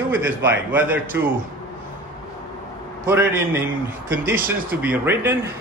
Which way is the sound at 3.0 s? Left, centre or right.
Centre.